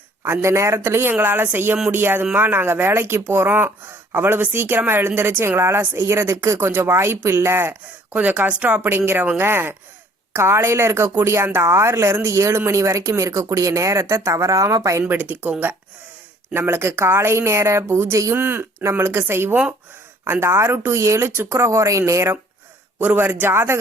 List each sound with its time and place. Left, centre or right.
0.4 s speech: right
8.1 s speech: right
15.0 s speech: right
16.6 s speech: right
18.3 s speech: right
23.0 s speech: right